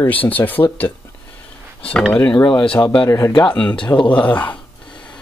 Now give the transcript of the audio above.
Since I flipped it. So I didn't realize how bad it had gotten until